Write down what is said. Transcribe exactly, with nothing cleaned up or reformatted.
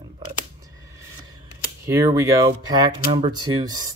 But here we go, pack number two.